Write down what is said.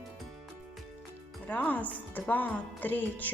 Раз, два, три,